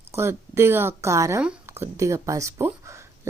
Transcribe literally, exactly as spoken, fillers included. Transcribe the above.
కొద్దిగా కారం, కొద్దిగా పసుపు.